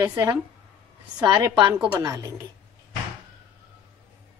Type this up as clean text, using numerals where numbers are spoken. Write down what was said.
ऐसे हम सारे पान को बना लेंगे।